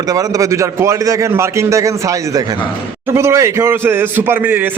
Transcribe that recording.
করতে পারেন। তবে দুইটার কোয়ালিটি দেখেন, মার্কিং দেখেন, সাইজ দেখেন। বন্ধুরা, এখানে রয়েছে সুপার মিলি।